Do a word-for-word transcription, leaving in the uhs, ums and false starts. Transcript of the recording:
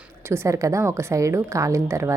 చూసారు కదా, ఒక సైడు కాలిన తర్వాత.